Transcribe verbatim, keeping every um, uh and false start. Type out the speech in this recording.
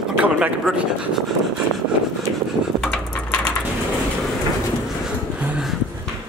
I'm coming, Mac and Brody.